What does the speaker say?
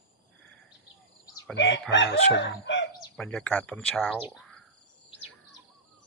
วันนี้พาชม บรรยากาศตอนเช้า